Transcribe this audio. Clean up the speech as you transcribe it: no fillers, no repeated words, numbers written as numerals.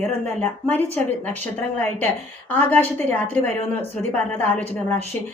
വേറൊന്നല്ല, മരിച്ചവർ നക്ഷത്രങ്ങളായിട്ട് ആകാശത്ത് രാത്രി വരുമെന്ന് ശ്രുതി പറഞ്ഞത് ആലോചിച്ചിട്ട് നമ്മുടെ അശ്വിൻ.